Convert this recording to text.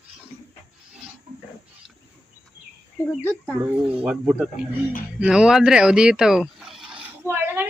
ಗುದ್ದುತ್ತಾ? ಬಿಡು, ಒದ್ಬಿಟ್ಟ. ನಾವು ಆದ್ರೆ ಅವಧೀತಾವು. ಒಳಗಡೆ.